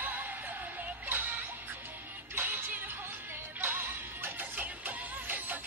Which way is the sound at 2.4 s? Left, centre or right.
Right.